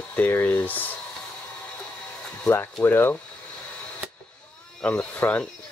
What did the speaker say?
There is Black Widow on the front.